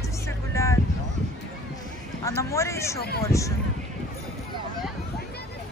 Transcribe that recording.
Все гуляют. А на море еще больше.